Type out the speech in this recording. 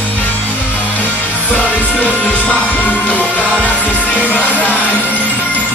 Soll ich's wirklich machen oder lass ich's lieber sein?